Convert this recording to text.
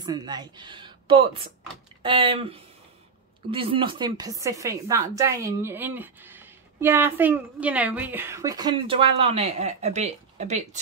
Isn't they? But there's nothing specific that day, and yeah, I think, you know, we can dwell on it a bit.